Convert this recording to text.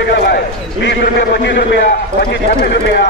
भाई 20 रुपया, 25 रुपया, 25 26 रुपया।